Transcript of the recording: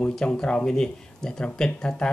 ចុងក្រោមនេះដែលត្រូវគិតថាតើ។